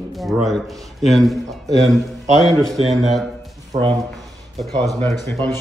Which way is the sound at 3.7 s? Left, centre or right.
Right.